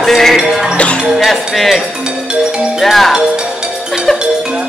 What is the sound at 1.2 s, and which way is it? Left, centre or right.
Speech, centre.